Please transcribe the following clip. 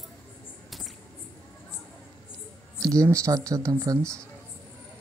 Game start చేద్దాం friends.